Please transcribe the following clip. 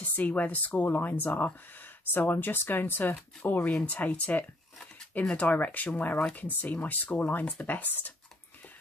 To see where the score lines are. So I'm just going to orientate it in the direction where I can see my score lines the best.